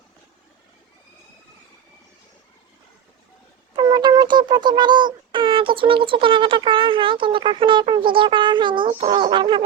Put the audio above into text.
তো মোটামুটি প্রতিবারই কিছু না কিছু কেনাকাটা করা হয়, কিন্তু কখনো এরকম ভিডিও করা হয়নি। তো এবার ভাবলাম।